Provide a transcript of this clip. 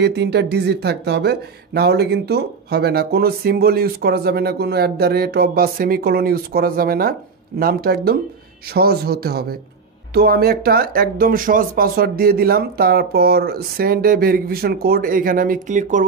তিনটা ডিজিট থাকতে হবে, না হলে কিন্তু হবে না। কোনো সিম্বল ইউজ করা যাবে না, কোনো at the rate of বা সেমিকোলন ইউজ করা যাবে না। নামটা একদম সহজ হতে হবে। তো আমি একটা একদম সহজ পাসওয়ার্ড দিয়ে দিলাম। তারপর send a verification code, এখানে আমি ক্লিক করব।